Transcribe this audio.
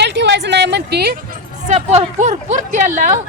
तेल ठेवायचं नाही म्हणती, भरपूर तेल लाव.